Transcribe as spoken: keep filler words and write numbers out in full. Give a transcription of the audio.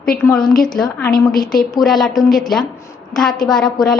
पीठ मळून घेतलं आणि मग इथे पुऱ्या लाटून घेतल्या. दहा ते बारा पुऱ्या.